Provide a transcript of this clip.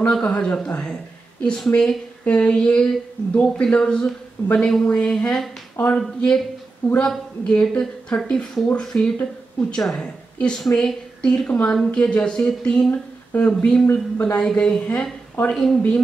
कहा जाता है। इसमें ये दो पिलर्स बने हुए हैं और ये पूरा गेट 34 फीट ऊंचा है। इसमें तीर कमान के जैसे तीन बीम बनाए गए हैं और इन बीम।